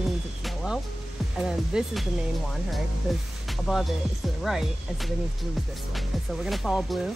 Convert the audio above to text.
Means it's yellow. And then this is the main one, right? Because above it is to the right, and so that means blue is this way. And so we're gonna follow blue.